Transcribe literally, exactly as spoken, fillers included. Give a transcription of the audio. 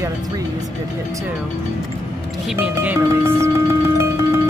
Got a three is a good hit too. To keep me in the game at least.